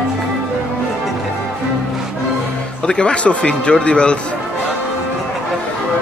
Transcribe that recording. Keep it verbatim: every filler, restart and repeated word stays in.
Wat ik heb weg, Sophie, Jordi wilt.